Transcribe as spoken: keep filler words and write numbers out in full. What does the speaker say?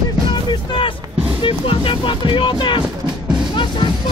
Ισλαμιστές, χτυπάτε πατριώτες! Να σας